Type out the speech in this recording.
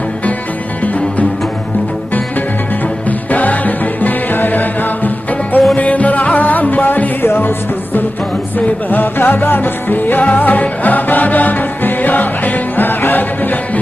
خلقوني نرعى عمالية وسط الزنقة نصيبها غابة مخفية، غابة مخفية عينها عاد.